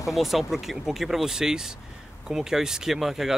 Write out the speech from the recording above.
Pra mostrar um pouquinho pra vocês como que é o esquema que a galera